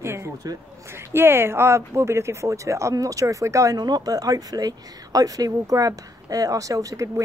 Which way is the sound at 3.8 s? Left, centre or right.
Right.